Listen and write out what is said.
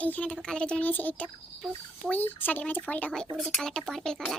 এইখানে দেখো কালারের জন্য নিয়েছি এইটা পুঁই শাকের, মানে যে ফলটা হয় ওর যে কালারটা পার্পেল কালার।